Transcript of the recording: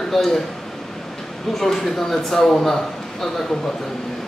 Daję dużą śmietanę całą na taką patelnię.